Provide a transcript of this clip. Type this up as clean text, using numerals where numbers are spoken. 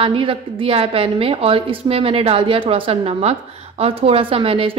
पानी रख दिया है पैन में और इसमें मैंने डाल दिया थोड़ा सा नमक और थोड़ा सा मैंने इसमें।